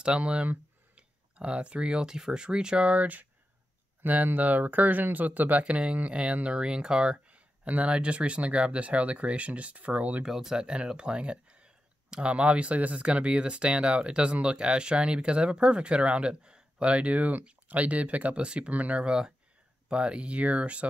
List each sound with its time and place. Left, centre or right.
0.0 s speech: right
10.2 s speech: centre; by 19.0 s right
19.0 s speech: centre